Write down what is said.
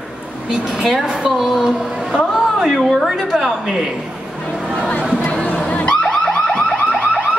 Be careful. Oh, you're worried about me.